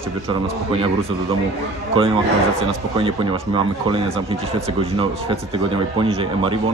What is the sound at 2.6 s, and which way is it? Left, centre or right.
Speech, centre.